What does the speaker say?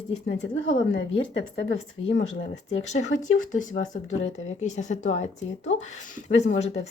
Здійсниться. Тут головне — вірте в себе, в свої можливості. Якщо й хотів хтось вас обдурити в якійсь ситуації, то ви зможете.